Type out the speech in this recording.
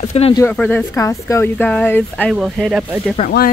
It's gonna do it for this Costco, you guys. I will hit up a different one.